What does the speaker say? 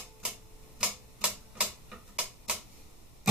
(no speech)